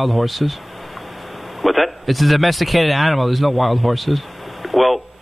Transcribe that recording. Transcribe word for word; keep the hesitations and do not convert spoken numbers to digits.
Horses. What's that? It's a domesticated animal. There's no wild horses. Well,